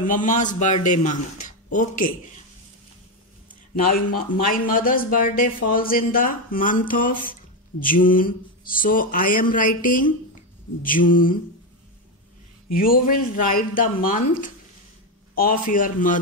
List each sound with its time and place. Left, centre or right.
0.0 s speech: left
3.7 s speech: left
12.7 s speech: left
15.7 s speech: left